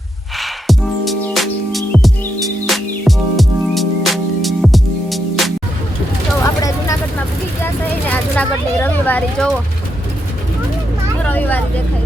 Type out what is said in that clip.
તો આપણે જુનાગઢમાં પૂગી ગયા છે ને આ જુનાગઢની રવિવારી જોવો, રવિવારી દેખાય.